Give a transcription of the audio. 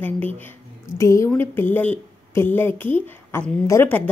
అండి. దేవుని పిల్లలకి అందరూ పెద్ద.